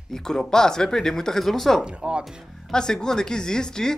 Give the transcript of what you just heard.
E cropar, você vai perder muita resolução. Óbvio. A segunda é que existe